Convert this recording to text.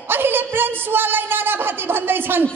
अहिले प्रेम सुवाललाई नाना भाती भन्दैछन्।